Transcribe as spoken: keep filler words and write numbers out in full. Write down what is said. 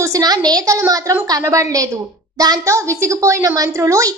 చూసినా నేతలు మాత్రం కనబడలేదు. దాంతో విసిగిపోయిన మంత్రులు.